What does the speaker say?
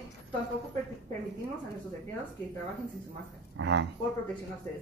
Tampoco permitimos a nuestros empleados que trabajen sin su máscara. Ajá. Por protección a ustedes.